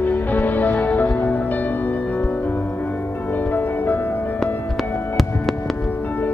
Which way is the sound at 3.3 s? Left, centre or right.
Left.